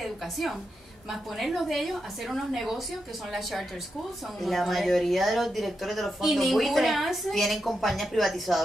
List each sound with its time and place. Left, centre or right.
0.0 s a woman's voice: centre
4.4 s speech: centre